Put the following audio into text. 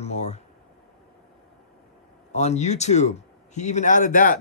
More. On YouTube. He even added that.